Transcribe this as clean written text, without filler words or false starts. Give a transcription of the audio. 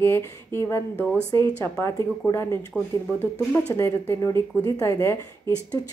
Even dosa ಚಪಾತಿಗೂ ಕೂಡ ನೆಂಚ್ಕೊಂಡು ತಿನ್ಬೋದು, ತುಂಬ ಚೆನ್ನಾಗಿರುತ್ತೆ. ನೋಡಿ ಕುದೀತಾ ಇದೆ ಎಷ್ಟು.